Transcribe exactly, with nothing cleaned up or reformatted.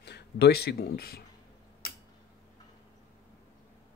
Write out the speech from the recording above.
Dois segundos.